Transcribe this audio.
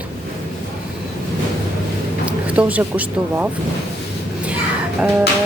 Хто вже куштував?